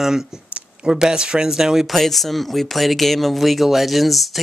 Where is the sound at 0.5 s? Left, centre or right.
Right.